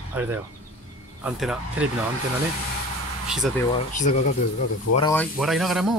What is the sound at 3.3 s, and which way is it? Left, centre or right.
Speech, centre.